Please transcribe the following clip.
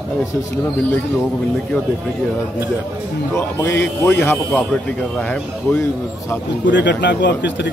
इस सिलसिले में मिलने की, लोगों को मिलने की और देखने की इजाज़त दी जाए। तो मगर ये कोई यहाँ पर कोऑपरेट नहीं कर रहा है, कोई साथ नहीं। पूरे घटना को आप किस तरीके?